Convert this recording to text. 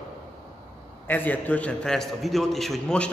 Ezért töltsem fel ezt a videót, és hogy most.